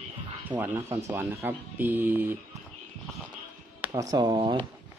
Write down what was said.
จังหวัดนครสวรรค์นะครับ ปีพ.ศ.